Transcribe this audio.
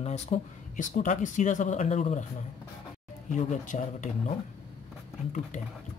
है इसको उठा के सीधा सा अंडर रूट में रखना है। ये हो गया 4/9 इंटू 10।